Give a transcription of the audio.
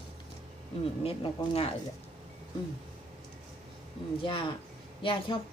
เม็ดเราก็ง่ายแหละ ย่าชอบ